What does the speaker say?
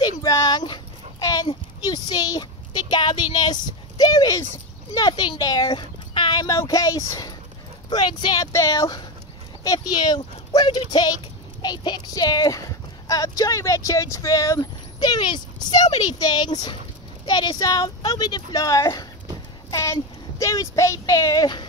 Wrong, and you see the godliness. There is nothing there. I'm okay. For example, if you were to take a picture of Joy Richards' room, there is so many things that is all over the floor, and there is paper.